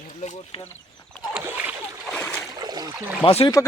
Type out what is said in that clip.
मासोळी पकड.